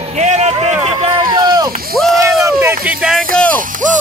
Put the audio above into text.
Get up, Dickie Dangle! Get up, Dickie Dangle!